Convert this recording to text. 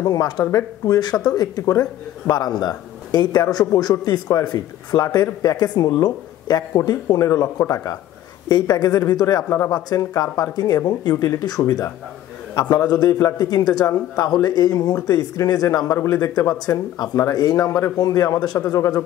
এবং master bed 2 এর সাথেও একটি করে বারান্দা। এই 1365 স্কোয়ার ফিট ফ্ল্যাটের প্যাকেজ মূল্য 1,15,00,000 টাকা। এই প্যাকেজের ভিতরে আপনারা পাচ্ছেন কার পার্কিং এবং ইউটিলিটি সুবিধা। আপনারা যদি এই ফ্ল্যাটটি কিনতে চান তাহলে এই মুহূর্তে স্ক্রিনে যে নাম্বারগুলি দেখতে পাচ্ছেন আপনারা এই নাম্বারে ফোন দিয়ে আমাদের সাথে যোগাযোগ।